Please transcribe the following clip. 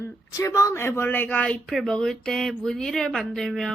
7번 애벌레가 잎을 먹을 때 무늬를 만들며.